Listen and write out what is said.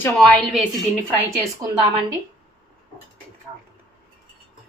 కొంచెం ఆయిల్ వేసి దీన్ని ఫ్రై చేసుకుందామండి.